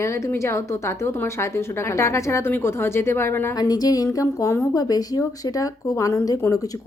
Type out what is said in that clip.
জায়গায় তুমি যাও তো তাতেও তোমার 350 টাকা। টাকা ছাড়া তুমি কোথাও যেতে পারবে না। আর নিজের ইনকাম কম হোক বা বেশি হোক, সেটা খুব আনন্দে কোনো কিছু।